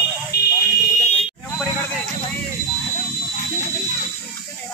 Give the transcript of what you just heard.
ऊपर ही कर दे।